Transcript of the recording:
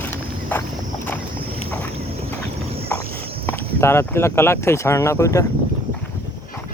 તારા કેટલા કલાક થઈ છાણ નાખો?